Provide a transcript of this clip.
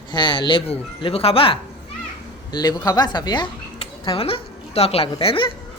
হ্যাঁ, লেবু, লেবু খাবা? লেবু খাবা সাফিয়া? খাবা না? টক লাগবে তাই না?